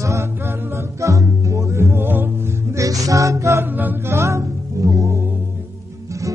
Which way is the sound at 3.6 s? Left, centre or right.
Right.